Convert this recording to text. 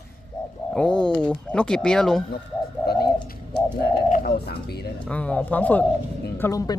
โอ้นกกี่ปีแล้วลุง นกตอนนี้น่าจะเข้า3 ปีแล้วนะ อ๋อพร้อมฝึก อืม คารมเป็น